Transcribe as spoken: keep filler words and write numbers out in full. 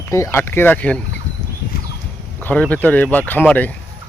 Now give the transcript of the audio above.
আপনি আটকে রাখেন ঘরের ভেতরে বা খামারে।